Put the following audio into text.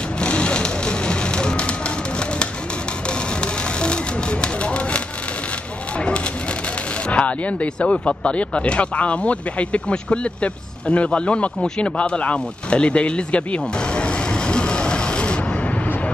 حاليا دا يسوي في الطريقة، يحط عامود بحيث تكمش كل ال tips انه يظلون مكموشين بهذا العامود اللي دا يلزقه بيهم.